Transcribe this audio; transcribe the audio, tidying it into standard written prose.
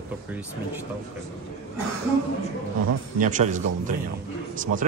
Только если читал, как бы. Угу. Не общались с главным тренером. Смотрели?